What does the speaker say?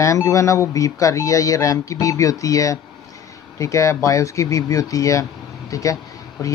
RAM जो है ना वो बीप कर रही है, ये रैम की बीप भी होती है, ठीक है, बायोस की बीप भी होती है, ठीक है। और।